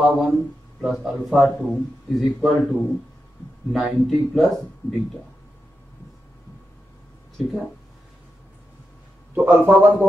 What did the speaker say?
1 plus alpha 2 is equal to 90 plus beta, ठीक है। तो अल्फा 1 को